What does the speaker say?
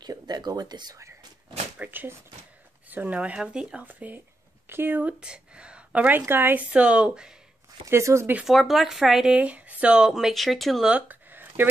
Cute. That go with this sweater I purchased. So now I have the outfit. Cute. Alright guys, so this was before Black Friday, so make sure to look.